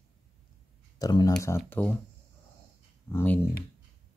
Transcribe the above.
Terminal 1 min.